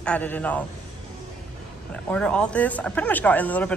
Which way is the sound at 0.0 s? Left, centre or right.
Centre.